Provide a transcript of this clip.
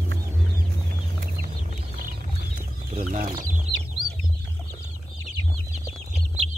Berenang.